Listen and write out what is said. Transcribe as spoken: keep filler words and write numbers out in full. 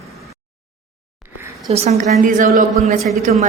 So संक्रांतीचा vlog बघण्यासाठी तुम्हाला.